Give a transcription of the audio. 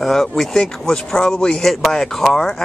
We think was probably hit by a car.